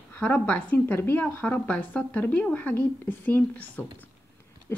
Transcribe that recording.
هربع السين تربيع وهربع الصاد تربيع وهجيب السين في الصاد.